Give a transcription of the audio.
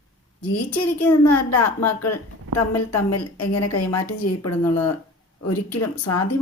ജീവിച്ചിരിക്കുന്നവരുടെ ആത്മാക്കൾ തമ്മിൽ തമ്മിൽ എങ്ങനെ കൈമാറ്റം ചെയ്യപ്പെടുന്നുള്ളത് ഒരിക്കലും.